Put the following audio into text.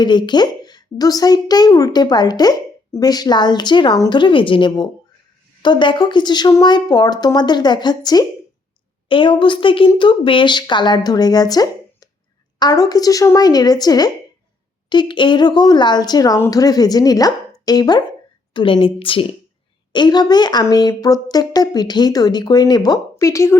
রেখে দু সাইডটাই উল্টে পাল্টে বেশ লালচে রং ধরে ভেজে নেব। তো দেখো, কিছু সময় পর তোমাদের দেখাচ্ছি, এই অবস্থায় কিন্তু বেশ কালার ধরে গেছে। আরও কিছু সময় নেড়ে চেড়ে ঠিক এইরকম লালচে রং ধরে ভেজে নিলাম। এইবার তুলে নিচ্ছি। এইভাবে আমি প্রত্যেকটা পিঠেই তৈরি করে নেব। পিঠেগুলো।